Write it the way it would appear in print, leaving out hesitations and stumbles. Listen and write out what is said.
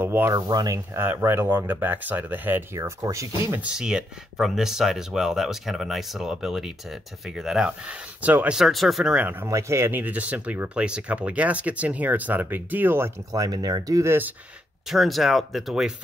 The water running right along the back side of the head here. Of course, you can even see it from this side as well. That was kind of a nice little ability to figure that out. So I start surfing around. I'm like, hey, I need to just simply replace a couple of gaskets in here. It's not a big deal. I can climb in there and do this. Turns out that the way